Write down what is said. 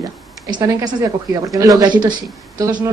Están en casas de acogida, porque no Los gatitos sí. Todos no.